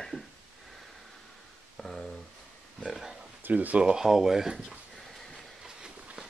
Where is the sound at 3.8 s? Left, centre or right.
Centre.